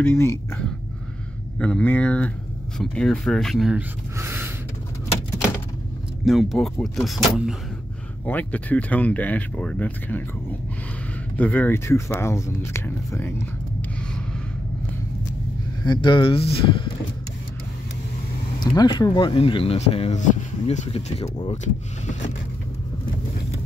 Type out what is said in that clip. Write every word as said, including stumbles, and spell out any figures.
Pretty neat. Got a mirror, some air fresheners. No book with this one. I like the two-tone dashboard. That's kinda cool. The very two thousands kind of thing. It does. I'm not sure what engine this has. I guess we could take a look.